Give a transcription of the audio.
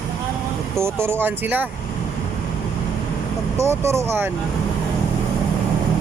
Nagtuturuan sila. Nagtuturuan.